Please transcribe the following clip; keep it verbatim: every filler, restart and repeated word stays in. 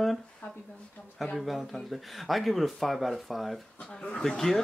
Happy Valentine's Day. Happy Valentine's Day. I give it a five out of five. The gift.